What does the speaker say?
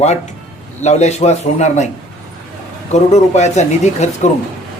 वाट लावल्याशिवाय सोडणार नाही. करोडो रुपयाचा निधी खर्च करून.